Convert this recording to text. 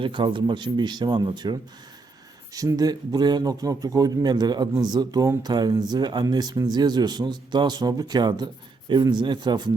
Kaldırmak için bir işlemi anlatıyorum. Şimdi buraya nokta nokta koyduğum yerlere adınızı, doğum tarihinizi ve anne isminizi yazıyorsunuz. Daha sonra bu kağıdı evinizin etrafında